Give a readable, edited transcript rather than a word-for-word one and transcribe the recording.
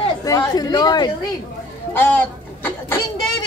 Thank you, Lord. King David.